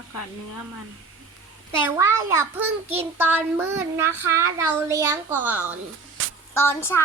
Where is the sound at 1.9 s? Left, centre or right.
Centre.